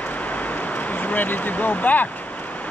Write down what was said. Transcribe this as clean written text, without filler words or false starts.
Is ready to go back.